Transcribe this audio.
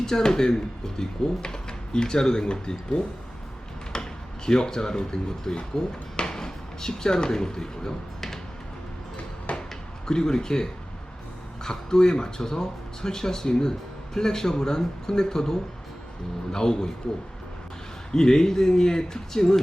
T자로 된 것도 있고 일자로 된 것도 있고 기역자로 된 것도 있고 십자로 된 것도 있고요. 그리고 이렇게 각도에 맞춰서 설치할 수 있는 flexible한 커넥터도 나오고 있고, 이 레일 등의 특징은